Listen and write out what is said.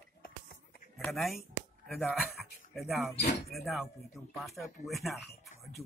Kanei, rada pui tuang pastor pu e na khou, ju.